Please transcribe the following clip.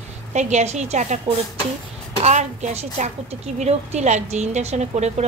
তাই গ্যাসেই চাটা করছি। আর গ্যাসে চা করতে কী বিরক্তি লাগছে, ইন্ডাকশানে করে করে।